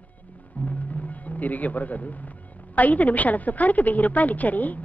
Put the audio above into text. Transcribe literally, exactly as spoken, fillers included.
తిరిగి ఇవ్వరు కదూ? ఐదు నిమిషాల సుఖానికి వెయ్యి రూపాయలు ఇచ్చారే.